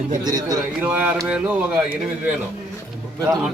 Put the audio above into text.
26,000, ఒక 8,000.